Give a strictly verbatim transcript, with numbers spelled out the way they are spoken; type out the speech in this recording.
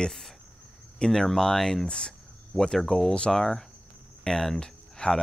In their minds what their goals are and how to.